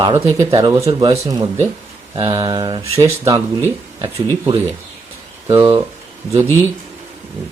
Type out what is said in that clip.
12 থেকে 13 বছর বয়সের মধ্যে শেষ দাঁতগুলি অ্যাকচুয়ালি পড়ে যায়। তো যদি